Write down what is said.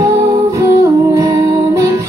Overwhelming.